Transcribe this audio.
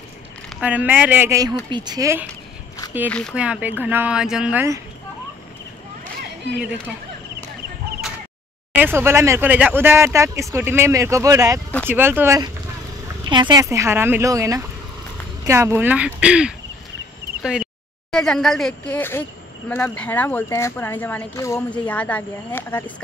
और मैं रह गई हूँ पीछे। ये देखो यहाँ पे घना जंगल, ये देखो। सो बोला मेरे को ले जा उधर तक स्कूटी में, मेरे को बोल रहा है कुछ बोल तो बोल, ऐसे ऐसे हरा मिलोगे ना, क्या बोलना। तो ये जंगल देख के एक मतलब भैड़ा बोलते हैं पुराने ज़माने के, वो मुझे याद आ गया है। अगर इसका।